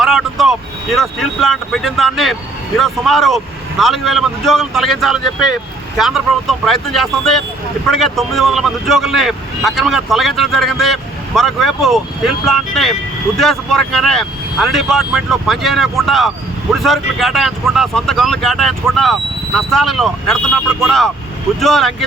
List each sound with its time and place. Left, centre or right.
0.0 s vehicle: centre
0.9 s speech: centre